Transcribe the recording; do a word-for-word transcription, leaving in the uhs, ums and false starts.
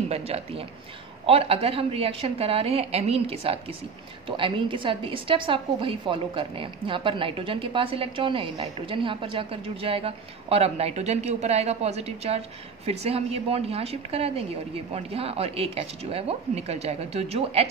बन जाती हैं। और अगर हम रिएक्शन करा रहे हैं एमीन के साथ किसी, तो एमीन के साथ भी स्टेप्स आपको वही फॉलो करने हैं। यहाँ पर नाइट्रोजन के पास इलेक्ट्रॉन है, ये नाइट्रोजन यहाँ पर जाकर जुड़ जाएगा और अब नाइट्रोजन के ऊपर आएगा पॉजिटिव चार्ज। फिर से हम ये बॉन्ड यहाँ शिफ्ट करा देंगे और ये बॉन्ड यहाँ, और एक एच जो है वो निकल जाएगा। तो जो एच।